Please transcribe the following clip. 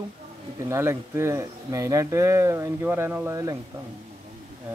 പിന്നെ ലെങ്ത്ത് മെയിനായിട്ട് എനിക്ക് പറയാനുള്ളത് ലെങ്ത്താണ്.